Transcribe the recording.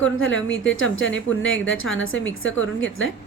करून झाल्यावर मी इथे चमच्याने पुन्हा एकदा छान असं मिक्स करून घेतलंय.